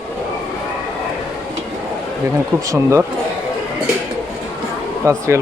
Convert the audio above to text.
দেখেন খুব সুন্দর, 5 রিয়াল।